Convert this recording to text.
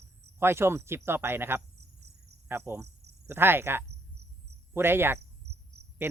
คอยชมคลิปต่อไปนะครับ ครับผมสุดท้ายก็ ผู้ใดอยาก